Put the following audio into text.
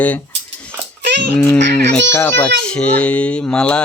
Makeup আছে, মালা।